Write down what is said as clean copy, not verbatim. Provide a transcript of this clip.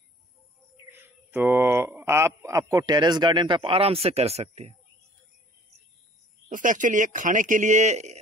तो आपको terrace garden पे आप आराम से कर सकते हैं। दोस्तों एक्चुअली ये खाने के लिए।